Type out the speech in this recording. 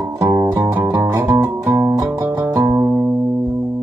(no speech)